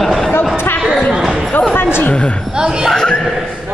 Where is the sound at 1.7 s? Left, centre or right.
Left.